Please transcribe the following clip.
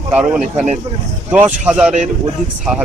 কারণ এখানে 10,000-এর অধিক সাহাবী।